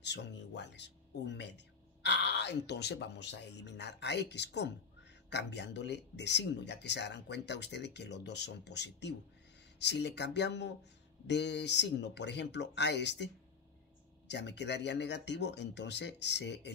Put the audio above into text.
Son iguales, 1/2. Ah, entonces vamos a eliminar a x. ¿Cómo? Cambiándole de signo, ya que se darán cuenta ustedes que los dos son positivos. Si le cambiamos de signo, por ejemplo, a este, ya me quedaría negativo, entonces se